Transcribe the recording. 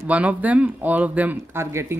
One of them, all of them are getting.